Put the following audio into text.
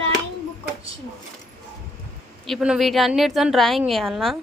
Drawing book వచ్చింది. ఇప్పుడు నువ్వు వీటన్నిటితో డ్రాయింగ్ వేయాలనా?